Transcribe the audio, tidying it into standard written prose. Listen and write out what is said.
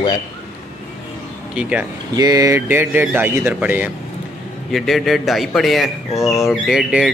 हुआ है, ठीक है। ये 1.5 1.5 2.5 इधर पड़े हैं, ये 1.5 1.5 2.5 पड़े हैं और 1.5 1.5।